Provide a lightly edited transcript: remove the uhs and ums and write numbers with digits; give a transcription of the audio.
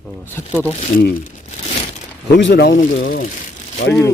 색도도? 거기서 나오는 거요. 말리는.